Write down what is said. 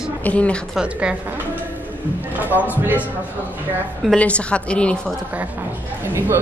Irene gaat fotografen. Althans, Melissa gaat fotografen. Melissa gaat Irene fotografen. En ik wil